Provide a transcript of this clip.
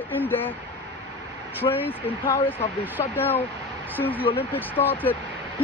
In there, trains in Paris have been shut down since the Olympics started.